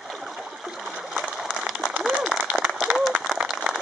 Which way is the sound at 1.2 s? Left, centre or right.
Centre.